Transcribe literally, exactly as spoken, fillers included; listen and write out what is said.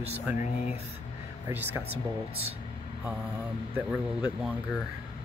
Underneath, I just got some bolts um, that were a little bit longer.